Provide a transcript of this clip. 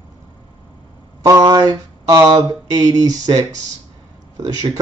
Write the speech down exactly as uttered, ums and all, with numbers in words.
five of eighty-six for the Chicago.